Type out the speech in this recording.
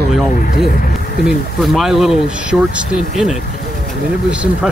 Really all we did. I mean, for my little short stint in it, I mean, it was impressive.